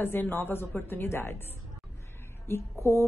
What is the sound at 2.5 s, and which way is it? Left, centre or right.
Speech, left.